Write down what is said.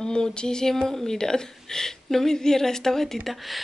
Muchísimo. Mirad, no me cierra esta batita.